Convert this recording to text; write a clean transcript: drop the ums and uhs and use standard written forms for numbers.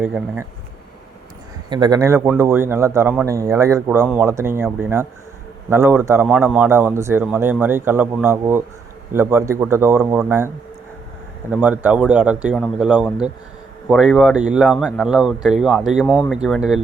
கன்றுங்க. இந்த கன்றையில கொண்டு போய் நல்லா தரமாக நீங்கள் இலைகள் கூடாமல் வளர்த்துனீங்க அப்படின்னா நல்ல ஒரு தரமான மாடாக வந்து சேரும். அதே மாதிரி கடல புண்ணாக்கோ இல்லை பருத்தி கொட்டை, துவரங்குருணை, இந்த மாதிரி தவிடு, அடர் தீவனம் இதெல்லாம் வந்து குறைபாடு இல்லாமல் நல்ல ஒரு தெளிவாக அதிகமாகவும் மிக்க வேண்டியதில்லை.